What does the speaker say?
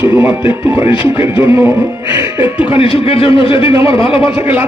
শুধুমাত্র একটুখানি সুখের জন্য, একটুখানি সুখের জন্য সেদিন আমার ভালোবাসাকে।